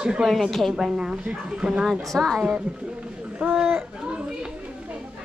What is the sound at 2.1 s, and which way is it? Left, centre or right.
Speech, centre.